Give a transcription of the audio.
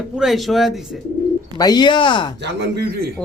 পুরাই সয়া দিছে ভাইয়া। German beauty.